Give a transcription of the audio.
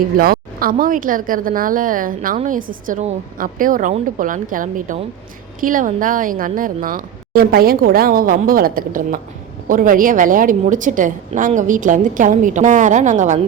Vlog. அம்மா வீட்டில் இருக்கிறதுனால நானும் என் சிஸ்டரும் அப்படியே ஒரு ரவுண்டு போகலான்னு கிளம்பிட்டோம். கீழே வந்தால் எங்கள் அண்ணன் இருந்தான். என் பையன் கூட அவன் வம்பு வளர்த்துக்கிட்டு இருந்தான். ஒரு வழியாக விளையாடி முடிச்சுட்டு நாங்கள் வீட்டிலேருந்து கிளம்பிட்டோம். நேராக நாங்கள் வந்த